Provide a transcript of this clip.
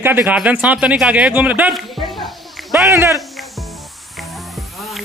का दिखा दें सांप तनिक आगे घूम रहे, भाग अंदर।